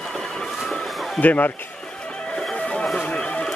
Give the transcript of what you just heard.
Des marques.